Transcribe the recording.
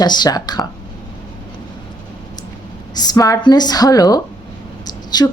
রাখা। স্মার্টনেস হলো।